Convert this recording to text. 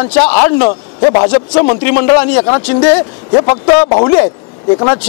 आडनं हे भाजपचं मंत्रिमंडळ आणि एकनाथ शिंदे हे फक्त बाहुले आहेत. एकनाथ.